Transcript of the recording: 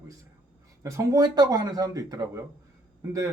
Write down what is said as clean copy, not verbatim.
있어요. 성공했다고 하는 사람도 있더라고요. 근데